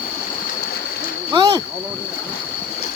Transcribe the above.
มา